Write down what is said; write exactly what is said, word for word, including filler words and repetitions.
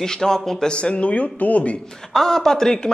Que estão acontecendo no YouTube. Ah, Patrick,